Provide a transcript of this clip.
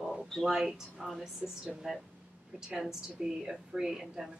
Blight on a system that pretends to be a free and democratic.